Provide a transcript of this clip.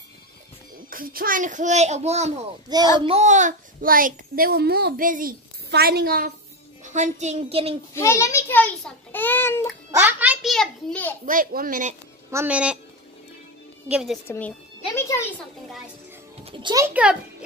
trying to create a wormhole. They were more busy fighting off, hunting, getting food. Hey, let me tell you something. And that might be a myth. Wait, 1 minute. 1 minute. Give this to me. Let me tell you something, guys. Jacob.